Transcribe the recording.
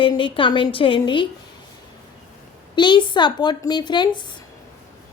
చేయండి, కామెంట్ చేయండి. Please support me friends.